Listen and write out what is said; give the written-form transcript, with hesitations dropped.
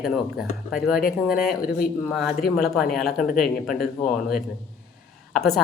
നോക്കുക. പരിപാടിയൊക്കെ ഇങ്ങനെ ഒരു മാതിരി നമ്മളെ പണികളൊക്കെ ഉണ്ട് കഴിഞ്ഞപ്പോൾ ഒരു ഫോൺ വരുന്നത്. അപ്പോൾ.